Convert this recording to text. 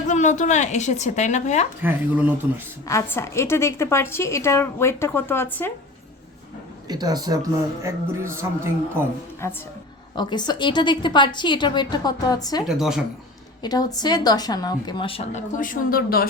একদম নতুন এসেছে, তাই না ভাইয়া? হ্যাঁ, এগুলো নতুন আসছে। আচ্ছা, এটা দেখতে পাচ্ছি, এটার ওয়েটটা কত আছে? এটা আছে আপনার এক ভরির সামথিং কম। আচ্ছা, ওকে। সো এটা দেখতে পাচ্ছি, এটার ওয়েটটা কত আছে? এটা 10 আনা। এটা হচ্ছে 10 আনা। ওকে, মাশাআল্লাহ, খুবই সুন্দর 10।